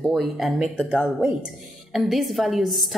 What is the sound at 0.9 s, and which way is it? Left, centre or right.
Speech, right.